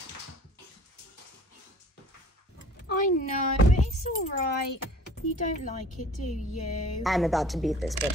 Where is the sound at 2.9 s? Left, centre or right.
Left.